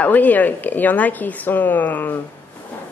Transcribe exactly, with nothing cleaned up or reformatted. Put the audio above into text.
Ah oui, il y en a qui sont...